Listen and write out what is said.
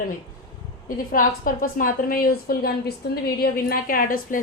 ఇది frocks purpose మాత్రమే యూస్ఫుల్గా అనిపిస్తుంది. Video విన్నాకే orders place.